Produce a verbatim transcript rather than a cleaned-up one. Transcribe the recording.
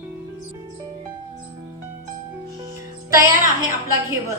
तयार आहे आपला घेवर.